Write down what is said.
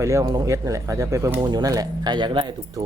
เลี้ยวลงเอสนั่นแหละเขาจะไปประมูลอยู่นั่นแหละใครอยากได้ถูกๆ